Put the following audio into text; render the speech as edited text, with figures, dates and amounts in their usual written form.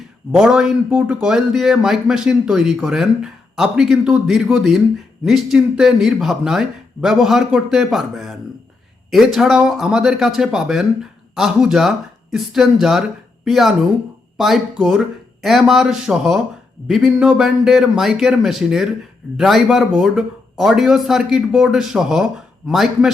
বড় input coil দিয়ে mic machine তৈরি করেন, আপনি কিন্তু দীর্ঘদিন নিশ্চিন্তে নির্ভাবনায় ব্যবহার করতে পারবেন। এছাড়াও আমাদের কাছে পাবেন আহুজা, স্ট্রেঞ্জার, পিয়ানো, পাইপকোর, এমআর সহ বিভিন্ন ব্র্যান্ডের মাইকের মেশিনের driver board, audio circuit board সহ মাইক।